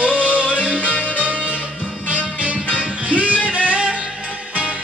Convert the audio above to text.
Me.